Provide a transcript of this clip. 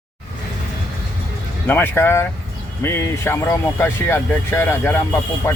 नमस्कार, मी शामराव मोकाशी, अध्यक्ष, राजाराम बापू.